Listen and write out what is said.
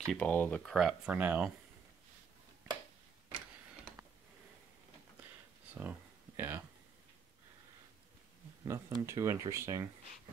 Keep all of the crap for now. So, yeah. Nothing too interesting.